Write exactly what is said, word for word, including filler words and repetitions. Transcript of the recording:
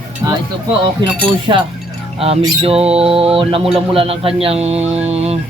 Ah, ito po, okay na po siya. Ah, medyo namula-mula ng kanyang.